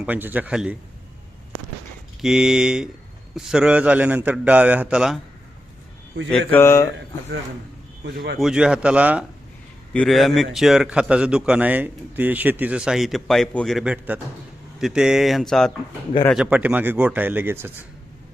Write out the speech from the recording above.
पंचाच्या खाली की सरळ झाल्यानंतर डाव्या हाताला एक उजव्या हाताला युरिया मिक्सचर खताचं दुकान आहे. ते शेतीचं साहित्य, पाईप वगैरे भेटतात तिथे. ह्यांचा आत घराच्या पाठीमागे गोठा आहे लगेचच.